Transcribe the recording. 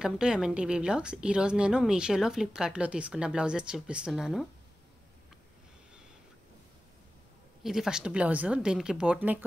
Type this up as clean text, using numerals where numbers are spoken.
Welcome to MNTV vlogs. ఈరోజు నేను మీషోలో, ఫ్లిప్కార్ట్లో తీసుకున్న బ్లౌజెస్ చూపిస్తున్నాను. ఇది ఫస్ట్ బ్లౌజు. దీనికి బోట్ నెక్.